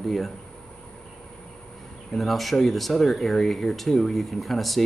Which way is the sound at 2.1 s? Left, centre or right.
Centre.